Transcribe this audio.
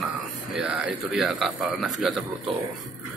Ya, itu dia kapal Navigator Pluto.